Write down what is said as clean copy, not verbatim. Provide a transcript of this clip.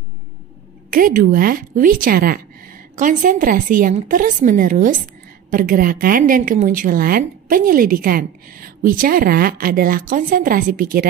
Kedua, wicara. Konsentrasi yang terus-menerus, pergerakan dan kemunculan penyelidikan. Wicara adalah konsentrasi pikiran.